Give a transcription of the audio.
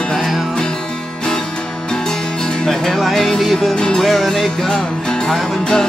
Down. The hell, I ain't even wearing a gun. I haven't done.